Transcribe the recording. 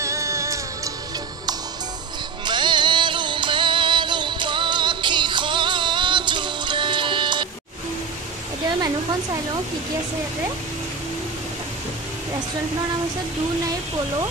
এতিয়া মেনুখন চাই লওঁ কি কি আছে ইয়াতে। ৰেষ্টুৰেণ্টখনৰ নাম হৈছে দু নাইৰ পল'।